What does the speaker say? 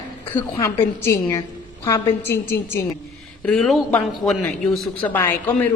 คือความเป็นจริงอะความเป็นจริงจริงๆหรือลูกบางคนน่ะอยู่สุขสบายก็ไม่รู้